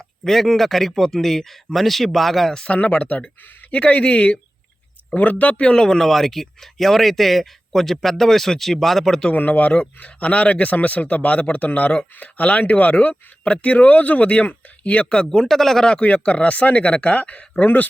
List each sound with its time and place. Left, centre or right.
0.3 s speech: centre
2.6 s speech: left
5.1 s speech: left
5.7 s speech: centre
6.0 s speech: centre
9.3 s speech: left
15.3 s speech: centre
16.0 s speech: left